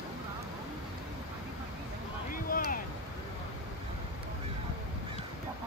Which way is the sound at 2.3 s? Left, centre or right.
Left.